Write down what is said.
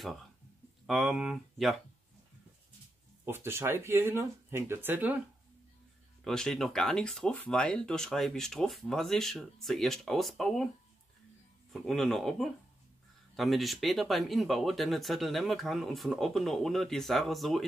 Einfach. Ja. Uff de Scheib hier hinne hängt der Zettel. Do steht noch gar nix druff, weil do schreib ich druff, was ich zuerscht ausbaue. Von unne noch owwe. Damit ich später beim Inbaue denne Zettel nemme kann und von owwe noch unne die Sache so